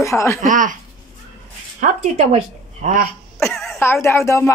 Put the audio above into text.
ها هبطي توا ها. عاودة عاودة.